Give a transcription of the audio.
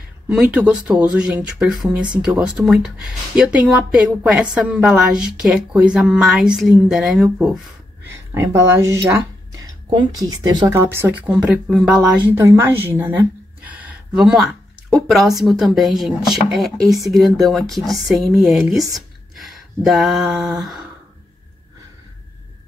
Muito gostoso, gente, o perfume, assim, que eu gosto muito. E eu tenho um apego com essa embalagem, que é coisa mais linda, né, meu povo? A embalagem já conquista. Eu sou aquela pessoa que compra por embalagem, então imagina, né? Vamos lá. O próximo também, gente, é esse grandão aqui de 100 ml, da...